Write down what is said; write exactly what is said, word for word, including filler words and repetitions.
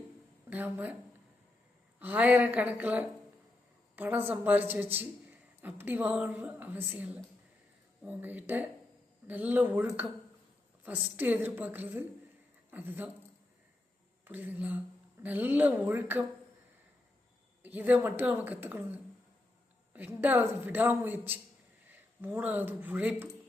நாம் ஆயிரக்கணக்கில் பணம் சம்பாரித்து வச்சு அப்படி வாங்கணும்னு அவசியம் இல்லை. உங்ககிட்ட நல்ல ஒழுக்கம் ஃபஸ்ட்டு எதிர்பார்க்குறது அதுதான். புரியுதுங்களா? நல்ல ஒழுக்கம், இதை மட்டும் நம்ம கற்றுக்கணுங்க. ரெண்டாவது விடாமுயற்சி, மூணாவது உழைப்பு.